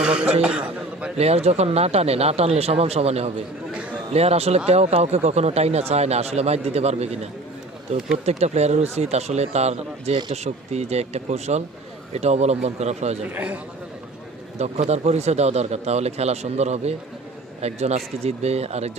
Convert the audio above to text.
হচ্ছে প্লেয়ার যখন না টানে, না টানলে সমান সমানই হবে। প্লেয়ার আসলে কেউ কাউকে কখনো টাইনা চায় না আসলে মাইর দিতে পারবে কিনা। তো প্রত্যেকটা প্লেয়ারের উচিত আসলে তার যে একটা শক্তি, যে একটা কৌশল, এটা অবলম্বন করা প্রয়োজন। দক্ষতার পরিচয় দেওয়া দরকার, তাহলে খেলা সুন্দর হবে। একজন আজকে জিতবে, আরেকজন।